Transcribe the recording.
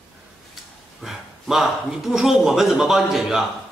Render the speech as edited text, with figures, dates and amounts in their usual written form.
不是，妈，你不说我们怎么帮你解决啊？